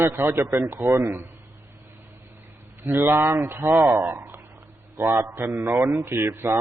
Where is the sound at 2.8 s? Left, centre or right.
Right.